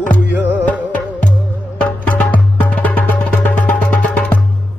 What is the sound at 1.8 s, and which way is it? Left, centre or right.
Music, left.